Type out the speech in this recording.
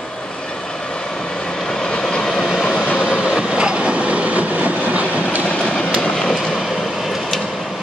(no speech)